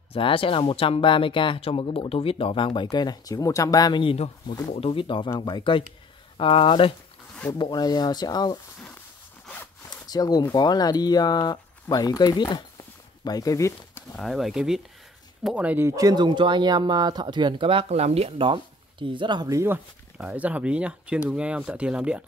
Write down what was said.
Giá sẽ là 130k cho một cái bộ tô vít đỏ vàng 7 cây này, chỉ có 130.000 thôi, một cái bộ tô vít đỏ vàng 7 cây. Đây, một bộ này sẽ gồm có là đi 7 cây vít này, 7 cây vít. Đấy, 7 cây vít. Bộ này thì chuyên dùng cho anh em thợ thuyền, các bác làm điện đóm thì rất là hợp lý luôn. Đấy, rất hợp lý nhá, chuyên dùng cho anh em thợ thuyền làm điện.